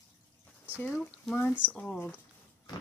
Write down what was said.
2 months old.